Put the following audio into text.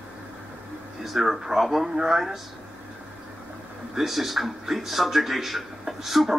Is there a problem, Your Highness? This is complete subjugation. Superman.